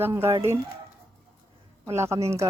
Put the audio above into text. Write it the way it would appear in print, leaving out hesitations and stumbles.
Walang garden. Wala kaming garden.